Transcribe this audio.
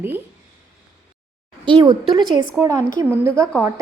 ఈ ఒత్తులు చేసుకోవడానికి ముందుగా కాటన్.